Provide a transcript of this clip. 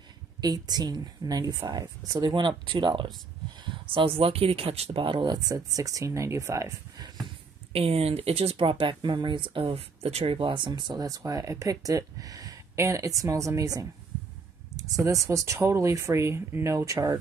$18.95. So they went up $2. So I was lucky to catch the bottle that said $16.95. And it just brought back memories of the cherry blossom, so that's why I picked it. And it smells amazing. So this was totally free, no charge.